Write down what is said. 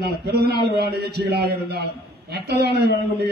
பிறந்தநாள் விழா நிகழ்ச்சிகளாக இருந்தாலும், ரத்த தானம் வழங்கும்.